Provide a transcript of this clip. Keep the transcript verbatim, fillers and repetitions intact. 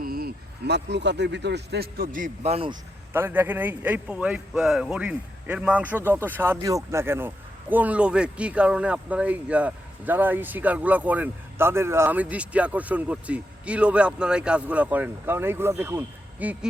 মাকলুকাতের ভিতরে শ্রেষ্ঠ জীব মানুষ। তাহলে দেখেন এই এই এই হরিণ, এর মাংস যত স্বাদই হোক না কেন, কোন লোভে কি কারণে আপনারা এই যারা এই শিকারগুলো করেন তাদের আমি দৃষ্টি আকর্ষণ করছি, কি লোভে আপনারা এই কাজগুলো করেন? কারণ এইগুলা দেখুন কি কি।